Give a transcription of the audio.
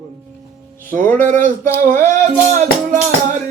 सोड रस्ता होय बाजूला.